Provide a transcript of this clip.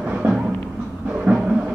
(no speech)